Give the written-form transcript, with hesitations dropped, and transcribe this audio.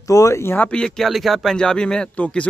तो यहाँ पे ये क्या लिखा है पंजाबी में, तो किसी।